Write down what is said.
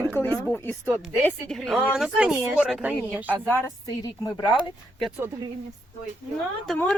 Колись був і 110 гривень, і А, ну, 140 гривень. конечно. А зараз цей рік ми брали 500 гривень стоїть кілограм. Ну, тому.